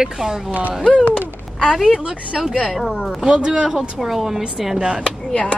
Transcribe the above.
A car vlog. Woo! Abby looks so good. We'll do a whole twirl when we stand up. Yeah.